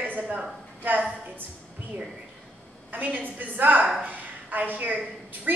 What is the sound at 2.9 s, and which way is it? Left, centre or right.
A woman's voice, right.